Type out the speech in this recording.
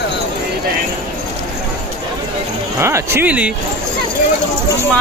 हाँ, अच्छी मिली।